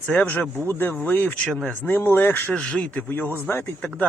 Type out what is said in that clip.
Це вже буде вивчене, з ним легше жити, ви його знаєте і так далі.